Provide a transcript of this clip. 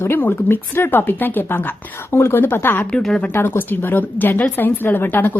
உங்களுக்கு mixed topic தான் கேட்பாங்க. உங்களுக்கு வந்து பார்த்தா ஆப்டிடியூட் ரெலவெண்ட்டான கொஸ்டின் வரும், ஜென்ரல் சயின்ஸ் ரெலவெண்ட்டான.